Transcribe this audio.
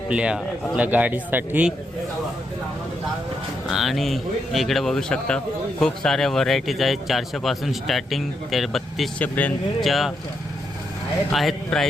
आपल्या आपल्या गाडीसाठी. आणि इकडे बघू शकता, खूप साऱ्या व्हरायटीज आहेत. 400पासून स्टार्टिंग ते 3200पर्यंतच्या आहेत प्राईस.